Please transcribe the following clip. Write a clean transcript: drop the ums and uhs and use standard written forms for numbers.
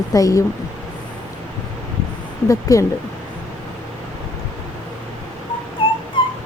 തൈയും ഇതൊക്കെയുണ്ട്.